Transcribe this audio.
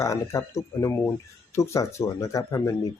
การนะครับ ทุกอนุมูลทุกสัดส่วนนะครับให้มันมี